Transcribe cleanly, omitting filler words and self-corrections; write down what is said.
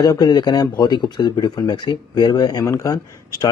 आज आपके लिए लेकर आए हैं बहुत ही खूबसूरत beautiful maxi wear by Aiman Khan. Start.